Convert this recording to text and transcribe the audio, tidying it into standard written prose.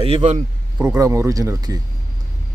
Even program original key.